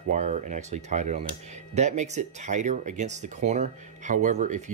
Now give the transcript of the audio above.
Wire and actually tied it on there. That makes it tighter against the corner. However, if you